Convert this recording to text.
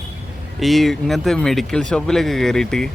ഈ ഇങ്ങനത്തെ മെഡിക്കൽ ഷോപ്പിലൊക്കെ കയറിയിട്ട്.